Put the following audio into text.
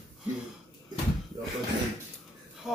Il n'y aura pas de.